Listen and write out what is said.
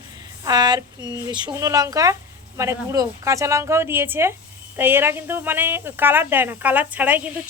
আর শুকনো লঙ্কা মানে গুঁড়ো, কাঁচা লঙ্কাও দিয়েছে। তাই এরা কিন্তু মানে কালার দেয় না, কালার ছাড়াই কিন্তু।